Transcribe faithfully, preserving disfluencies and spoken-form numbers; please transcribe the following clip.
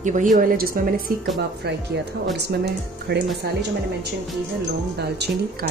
ये वही ऑयल है जिसमें मैंने सीख कबाब फ्राई किया था और इसमें मैं खड़े मसाले जो मैंने मेंशन की है, लौंग, दालचीनी, काली।